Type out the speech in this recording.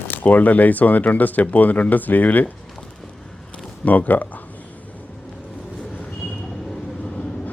Gold lies വന്നിട്ടുണ്ട്, step വന്നിട്ടുണ്ട് സ്ലീവിൽ. നോക്കുക.